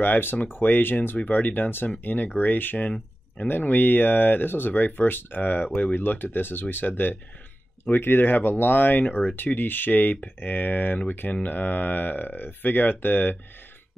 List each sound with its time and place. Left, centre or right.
0.0 s speech: left